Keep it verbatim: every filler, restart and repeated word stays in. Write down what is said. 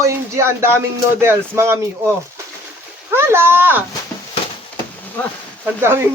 O M G, ang daming noodles, mga mi. Oh. Hala! Ang daming